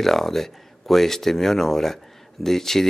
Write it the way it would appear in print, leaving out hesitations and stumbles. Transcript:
Lode, questo mi onora, ci.